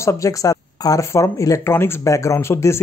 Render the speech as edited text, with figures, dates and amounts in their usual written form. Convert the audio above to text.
Subjects are from electronics background. So this